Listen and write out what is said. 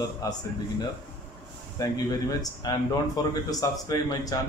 As a beginner. Thank you very much, and don't forget to subscribe my channel.